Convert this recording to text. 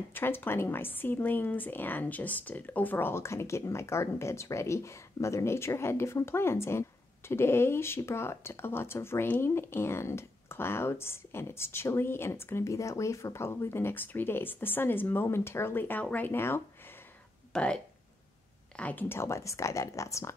Transplanting my seedlings and just overall kind of getting my garden beds ready. Mother Nature had different plans, and today she brought lots of rain and clouds, and it's chilly, and it's going to be that way for probably the next 3 days. The sun is momentarily out right now, but I can tell by the sky that that's not